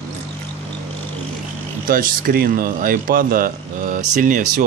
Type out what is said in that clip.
Тачскрин iPad сильнее всего.